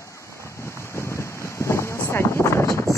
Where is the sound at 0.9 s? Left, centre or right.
Left.